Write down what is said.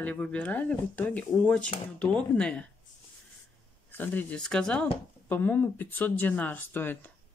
Выбирали, в итоге очень удобные. Смотрите, сказал, по-моему, 500 динар стоит.